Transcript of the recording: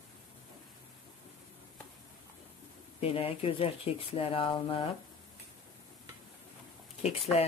Belə gözəl kekslər alınıb. Kekslər.